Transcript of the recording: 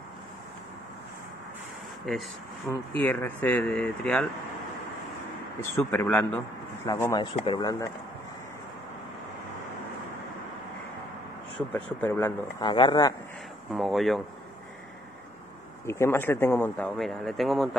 Es un IRC de trial, es súper blando, la goma es súper blanda, súper, súper blando, agarra mogollón. ¿Y qué más le tengo montado? Mira, le tengo montado.